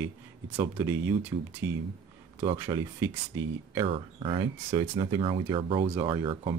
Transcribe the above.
It's up to the YouTube team to actually fix the error, right? So it's nothing wrong with your browser or your computer.